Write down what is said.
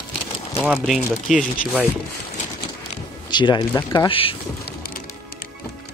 Então, abrindo aqui, a gente vai tirar ele da caixa.